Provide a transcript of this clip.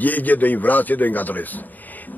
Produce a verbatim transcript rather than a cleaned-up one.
Djegje, ndonjë vrasje, ndonjë ngatërresë.